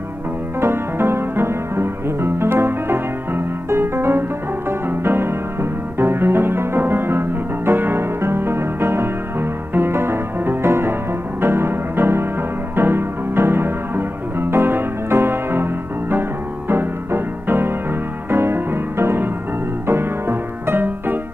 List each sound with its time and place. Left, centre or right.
0.6 s music: right
4.6 s piano: right
11.4 s music: right